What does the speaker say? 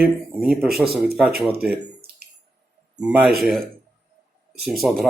Мені прийшлося відкачувати майже 700 грам.